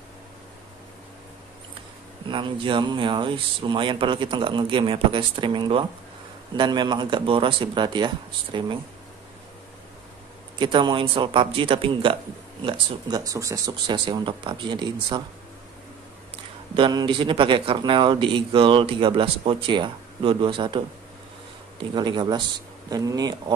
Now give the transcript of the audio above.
6 jam ya, lumayan, padahal kita nggak ngegame ya, pakai streaming doang. Dan memang agak boros sih berarti ya streaming. Kita mau install PUBG tapi nggak sukses-sukses ya untuk PUBG-nya diinstal. Dan di sini pakai kernel di Eagle 13 OC ya, 221 313. Dan ini.